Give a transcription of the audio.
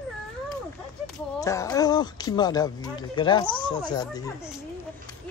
Não, tá de boa. Tá, oh, que maravilha, graças a Deus.